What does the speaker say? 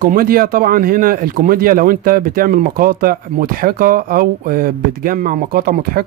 كوميديا، طبعا هنا الكوميديا لو انت بتعمل مقاطع مضحكة أو بتجمع مقاطع مضحكة.